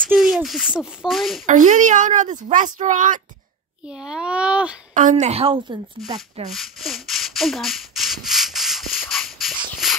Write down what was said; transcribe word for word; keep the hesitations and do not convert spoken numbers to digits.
Studios is so fun. Are you the owner of this restaurant? Yeah. I'm the health inspector. Oh, God.